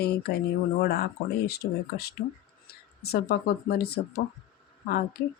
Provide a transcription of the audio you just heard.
ತೆಂಗಿನಕಾಯಿ ನೀವು ನೋಡಿ ಹಾಕ್ಕೊಳ್ಳಿ ಎಷ್ಟು ಬೇಕಷ್ಟು. ಸ್ವಲ್ಪ ಕೊತ್ತಂಬರಿ ಸೊಪ್ಪು ಹಾಕಿ.